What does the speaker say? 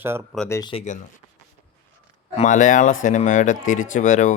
പ്രതീക്ഷിക്കുന്നു. മലയാള സിനിമയുടെ തിരിച്ചുവരവ്.